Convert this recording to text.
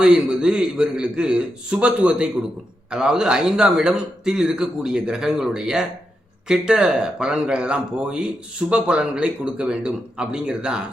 என்பது இவர்களுக்கு சுபத்துவத்தை கொடுக்கும். அதாவது 5ஆம் இடத்தில் இருக்கக்கூடிய கிரகங்களுடைய கெட்ட பலன்கள் எல்லாம் போய் சுப பலன்களை கொடுக்க வேண்டும் அப்படிங்கிறது தான்.